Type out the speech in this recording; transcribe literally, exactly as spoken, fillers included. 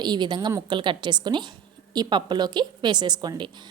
ఈ విధంగా ముక్కలు కట్ చేసుకుని ఈ పప్పులోకి వేసేసుకోండి.